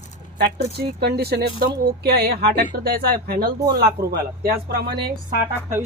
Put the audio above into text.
ट्रॅक्टरची कंडिशन एकदम ओके आहे. हा ट्रॅक्टर द्यायचा आहे फायनल 2 लाख रुपयाला. त्याचप्रमाणे 6028.